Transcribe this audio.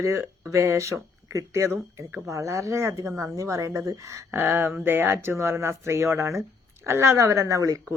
ഒരു വേഷം കിട്ടിയതും എനിക്ക് വളരെയധികം നന്ദി പറയേണ്ടത് ദയാച്ചു എന്ന് പറയുന്ന ആ സ്ത്രീയോടാണ്. അല്ലാതെ അവരെന്നെ വിളിക്കൂല.